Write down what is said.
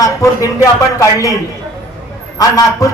नागपूर दिंडी आपण काढली आणि नागपूर.